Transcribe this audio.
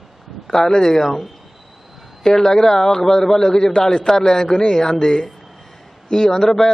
కారులో దిగాం. వీళ్ళ దగ్గర ఒక 10 రూపాయలు ఎక్కువ చెప్తే వాళ్ళు ఇస్తారులే అనుకుని అంది. ఈ 100 రూపాయలు.